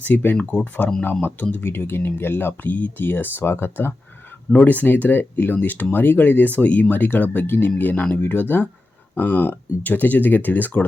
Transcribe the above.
Sheep and goat ಫಾರ್ಮ್ನ ಮತ್ತೊಂದು ವಿಡಿಯೋಗೆ ನಿಮಗೆಲ್ಲ ಪ್ರೀತಿಯ ಸ್ವಾಗತ. ನೋಡಿ ಸ್ನೇಹಿತರೆ, ಇಲ್ಲೊಂದಿಷ್ಟು ಮರಿಗಳಿದೆ. ಸೊ ಈ ಮರಿಗಳ ಬಗ್ಗೆ ನಿಮಗೆ ನಾನು ವಿಡಿಯೋದ ಜೊತೆ ಜೊತೆಗೆ ತಿಳಿಸ್ಕೊಡ್ತೀನಿ.